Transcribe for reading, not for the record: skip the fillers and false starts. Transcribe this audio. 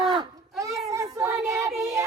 सोन्या.